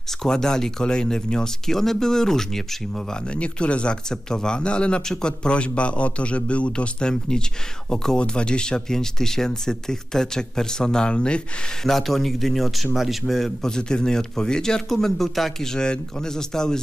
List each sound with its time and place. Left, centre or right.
0.2 s speech: centre
3.3 s speech: left
11.8 s a man's voice: centre
15.7 s speech: centre